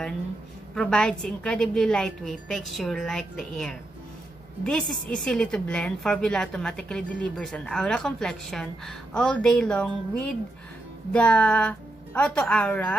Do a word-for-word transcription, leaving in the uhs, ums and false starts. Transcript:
Provides incredibly lightweight texture like the air. This is easily to blend. Formula automatically delivers an aura complexion all day long with the Auto Aura.